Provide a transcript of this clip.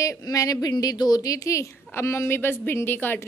मैंने भिंडी धो दी थी, अब मम्मी बस भिंडी काट।